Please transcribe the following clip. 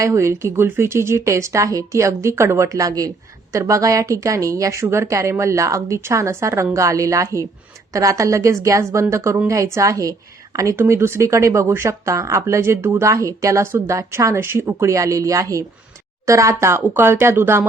होईल की गुल्फीची जी टेस्ट आहे ती अगदी कडवट लागेल. तर बघा, या ठिकाणी या शुगर कॅरेमलला अगदी छान असा रंग आलेला आहे. तर आता लगेच गॅस बंद करून घ्यायचा आहे आणि तुम्ही दुसरीकडे बघू शकता, आपलं जे दूध आहे त्याला सुद्धा छान अशी उकळी आलेली आहे. तर आता उकळत्या दुधामध्ये